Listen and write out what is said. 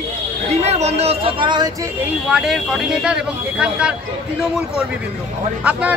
ডিমের বন্দোবস্ত করা হয়েছে এই ওয়ার্ডের কোঅর্ডিনেটর এবং এখানকার তৃণমূল কর্মীবৃন্দ। আপনারা।